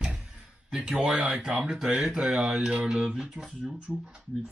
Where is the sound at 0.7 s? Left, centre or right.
Centre.